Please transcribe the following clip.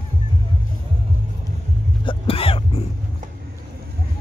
(no speech)